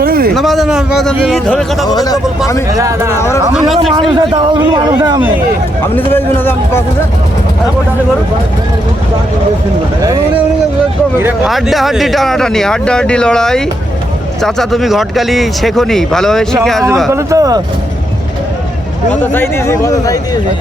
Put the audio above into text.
না বাজার না বাজার। আমি মানুষ না, দালাল মানুষ না আমি। আপনি তো বেচবেন না, আমি 5000। হাড্ডা হাড্ডি টানাটানি, হাড্ডা হাড্ডি লড়াই। চাচা তুমি ঘটকালি শেখনি, ভালোভাবে শিখে আসবা। তো।